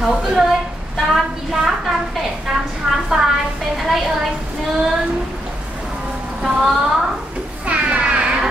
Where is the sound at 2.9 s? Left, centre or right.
Centre.